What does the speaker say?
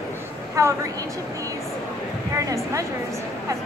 However, each of these preparedness measures has